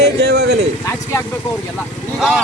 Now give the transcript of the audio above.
ಜಯವಾಗಲಿ. ನಾಚಿಕೆ ಆಗ್ಬೇಕು ಅವ್ರಿಗೆಲ್ಲ.